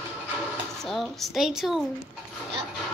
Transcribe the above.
So stay tuned. Yep.